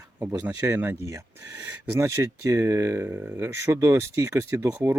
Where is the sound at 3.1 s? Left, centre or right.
Right.